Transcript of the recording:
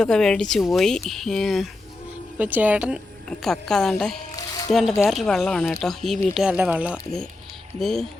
ഒക്കെ മേടിച്ചു പോയി. ഇപ്പോൾ ചേട്ടൻ കക്ക കണ്ട് ഇത് കണ്ട് വേറൊരു വള്ളമാണ് കേട്ടോ, ഈ വീട്ടുകാരുടെ വള്ളം. ഇത്.